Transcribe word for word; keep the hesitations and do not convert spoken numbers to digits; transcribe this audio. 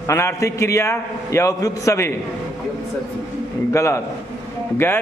अनार्थिक क्रिया या उपयुक्त सभी? गलत। गैर।